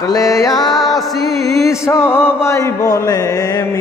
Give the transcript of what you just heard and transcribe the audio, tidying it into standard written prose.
আসি সবাই বলে।